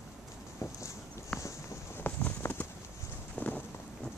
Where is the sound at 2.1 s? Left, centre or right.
Left.